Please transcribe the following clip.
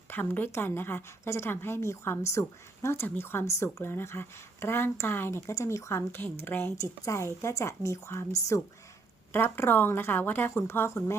ทำด้วยกันนะคะ ก็จะทำให้มีความสุข นอกจากมีความสุขแล้วนะคะ ร่างกายเนี่ยก็จะมีความแข็งแรงจิตใจก็จะมีความสุข รับรองนะคะว่าถ้าคุณพ่อคุณแม่